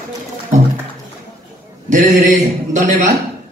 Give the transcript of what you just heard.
धेरै धेरै धन्यवाद।